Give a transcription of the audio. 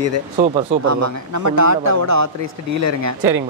இது. Super super. ஆமாங்க, நம்ம டாட்டாவோட ஆத்தரைஸ்டு டீலருங்க. சரிங்க.